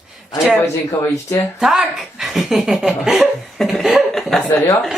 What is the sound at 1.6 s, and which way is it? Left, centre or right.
Speech, centre.